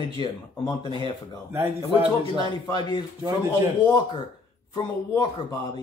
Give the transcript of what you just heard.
The gym a month and a half ago. 95 And we're talking 95 years from a walker. From a walker, Bobby.